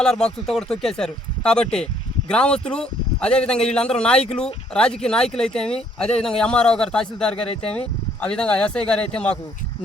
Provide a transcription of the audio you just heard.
Solar బాక్సులతో కూడా తొక్కేశారు. కాబట్టి గ్రామస్తులు, అదేవిధంగా వీళ్ళందరూ నాయకులు, రాజకీయ నాయకులు అయితేమి, అదేవిధంగా ఎంఆర్ఓ గారు, తహసీల్దార్ గారు అయితేమి, ఆ విధంగా ఎస్ఐ గారు అయితే మాకు.